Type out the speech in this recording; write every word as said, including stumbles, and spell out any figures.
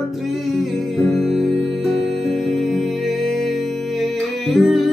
রাত্রি।